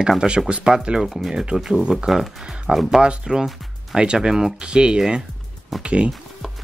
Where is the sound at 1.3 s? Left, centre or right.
Right; by 3.0 s centre.